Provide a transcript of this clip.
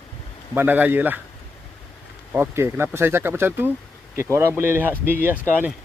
Bandaraya lah. Okey, kenapa saya cakap macam tu? Okey, korang boleh lihat sendiri ya sekarang ni.